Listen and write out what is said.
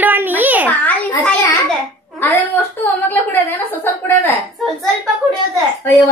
ನೀ. ಅದೇನ್ ಅಷ್ಟು ಒಮ್ಮಕ್ಳ ಕುಡಿಯೋದೇನ ಸ್ವಲ್ಪ ಸ್ವಲ್ಪ ಕುಡಿಯೋದ? ಸ್ವಲ್ಪ ಸ್ವಲ್ಪ ಕುಡಿಯೋದ. ಅಯ್ಯೋ.